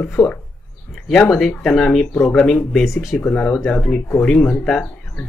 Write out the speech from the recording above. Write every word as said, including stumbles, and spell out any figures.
Four. यामध्ये त्यांना आम्ही प्रोग्रामिंग बेसिक शिकवणार आहोत, ज्याला तुम्ही कोडिंग म्हणता.